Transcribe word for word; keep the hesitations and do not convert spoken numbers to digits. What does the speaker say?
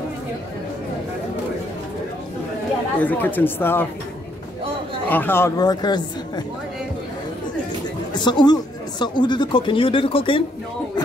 Here's the kitchen staff, our hard workers. So who, so who did the cooking? You did the cooking? No.